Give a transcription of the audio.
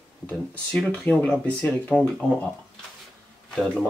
إذا si le triangle ABC rectangle en A، هذا.